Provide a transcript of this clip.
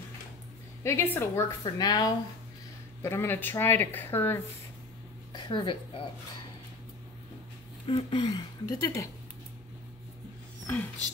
I guess it'll work for now, but I'm gonna try to curve it up.